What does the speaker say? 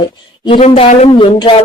இருந்தாலும் என்றாவது.